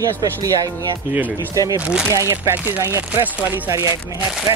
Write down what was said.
Specially I हुई हैं। ये इस टाइम ये बूटियां आई हैं, पैचेज आई हैं, प्रेस वाली सारी आइटमें हैं। प्रेस।